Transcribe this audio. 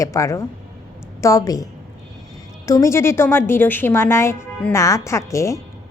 পারো, তবে তুমি যদি তোমার দৃঢ় সীমানায় না থাকে।